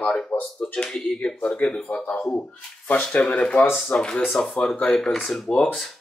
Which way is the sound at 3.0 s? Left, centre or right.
Left.